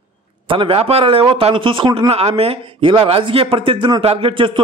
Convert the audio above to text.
తన వ్యాపారాలేవో తాను చూసుకుంటున్న ఆమె ఇలా రాజకీయ ప్రత్యర్థులను టార్గెట్ చేస్తూ